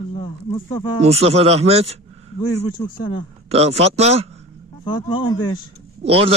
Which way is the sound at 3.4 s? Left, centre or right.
Centre.